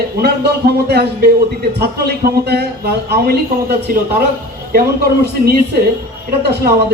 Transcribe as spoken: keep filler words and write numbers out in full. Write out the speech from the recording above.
ওনার দল ক্ষমতায় আসবে, অতীতে ছাত্রলীগ ক্ষমতায় বা আওয়ামী লীগ ক্ষমতা ছিল, তারা কেমন কর্মসূচি নিয়েছে এটা তো আসলে আমাদের।